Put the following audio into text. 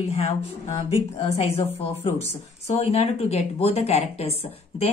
Will have big size of fruits. So in order to get both the characters, then